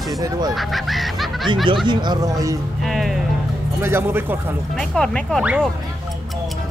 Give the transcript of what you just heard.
ชีสให้ด้วย ยิ่งเยอะยิ่งอร่อย เออ เอาเลยอย่ามือไปกดค่ะลูก ไม่กดไม่กดลูก